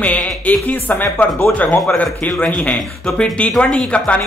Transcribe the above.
में एक ही समय पर दो जगहों पर अगर खेल रही हैं तो फिर T20 की कप्तानी।